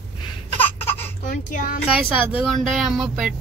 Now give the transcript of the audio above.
Guys, അതുകൊണ്ട് നമ്മ.